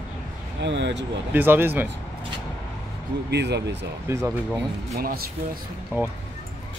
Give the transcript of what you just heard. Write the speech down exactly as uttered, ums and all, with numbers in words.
Hamma joyi bor. Без A B Smi? Bu без A B S. Без A B S bormi? Buni ochib ko'rasizmi? Ova.